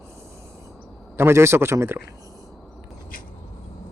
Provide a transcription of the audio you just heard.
તમે જોઈ શકો છો મિત્રો.